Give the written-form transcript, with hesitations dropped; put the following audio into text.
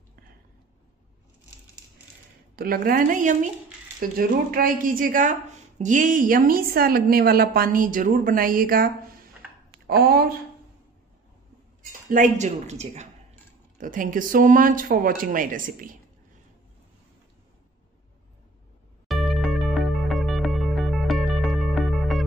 तो लग रहा है ना यमी, तो ज़रूर ट्राई कीजिएगा। ये यमी सा लगने वाला पानी ज़रूर बनाइएगा और लाइक ज़रूर कीजिएगा। तो thank you so much for watching my recipe.